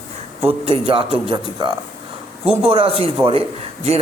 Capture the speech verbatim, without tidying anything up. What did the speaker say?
প্রত্যেক জাতক জাতিকা। কুম্ভ রাশির পরে যে।